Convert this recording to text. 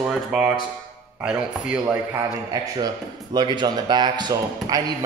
Storage box. I don't feel like having extra luggage on the back, so I need my